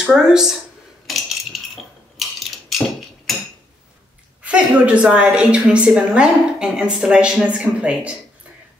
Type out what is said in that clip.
Screws. Fit your desired E27 lamp and installation is complete.